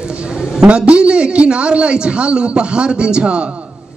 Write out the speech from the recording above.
नदीले किनारलाई छाल उपहार दिन्छ।